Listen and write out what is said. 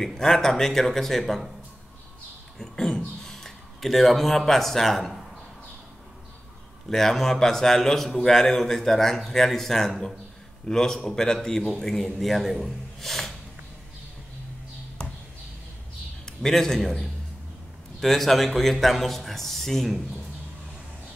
Ah, también quiero que sepan que le vamos a pasar los lugares donde estarán realizando los operativos en el día de hoy. Miren, señores, ustedes saben que hoy estamos a 5.